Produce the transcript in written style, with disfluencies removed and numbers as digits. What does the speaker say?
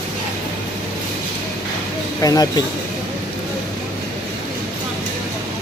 Pineapple.